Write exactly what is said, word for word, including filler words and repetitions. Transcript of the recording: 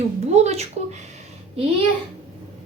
Булочку і.